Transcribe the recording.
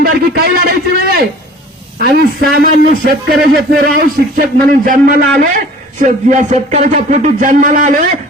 आमदारकी काही लढायची वेळ आहे. आम्ही सामान्य शेतकऱ्याचे पोरं आहोत. शिक्षक म्हणून जन्माला आलोय, या शेतकऱ्याच्या पोटीत जन्माला आलोय.